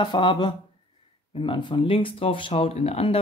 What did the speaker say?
Farbe. Wenn man von links drauf schaut, in eine andere.